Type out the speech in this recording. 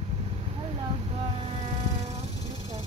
Hello, girl.